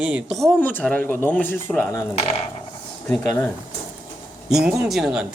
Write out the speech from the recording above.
너무 잘 알고 너무 실수를 안 하는 거야. 그러니까는 인공지능한테.